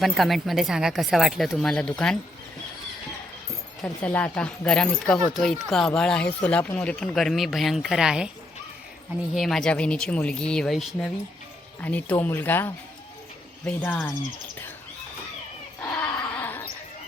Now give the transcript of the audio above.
पण कमेंटमध्ये सांगा कसं वाटलं तुम्हाला दुकान. तर चला, आता गरम इतकं होतो, इतकं आभाळ आहे. सोलापूरमध्ये पण गरमी भयंकर आहे. आणि हे माझ्या बहिणीची मुलगी वैष्णवी आणि तो मुलगा वेदांत.